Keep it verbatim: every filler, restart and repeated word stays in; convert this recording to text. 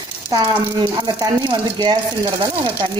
அந்த தண்ணி வந்து கேஸுங்கிறதால அந்த தண்ணி.